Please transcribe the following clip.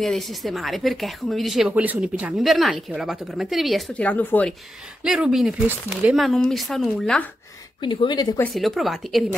Di sistemare, perché come vi dicevo quelli sono i pigiami invernali che ho lavato per mettere via. Sto tirando fuori le robine più estive, ma non mi sta nulla, quindi come vedete questi li ho provati e rimetto.